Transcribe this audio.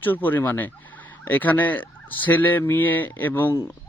প্রচুর পরিমাণে এখানে ছেলে মেয়ে এবং।